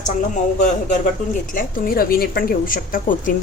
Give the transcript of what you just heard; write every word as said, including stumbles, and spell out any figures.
चांगलं मऊ ग गरगटून घेतलं आहे. तुम्ही रवीने पण घेऊ शकता कोथिंबीर.